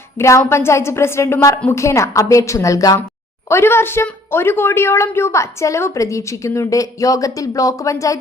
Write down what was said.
ഗ്രാമപഞ്ചായത്ത് പ്രസിഡന്റുമാർ മുഖേന അപേക്ഷ നൽകാം. ഒരു വർഷം 1 കോടിയോളം രൂപ ചെലവ് പ്രതീക്ഷിക്കുന്നുണ്ട്. യോഗത്തിൽ ബ്ലോക്ക് പഞ്ചായത്ത്.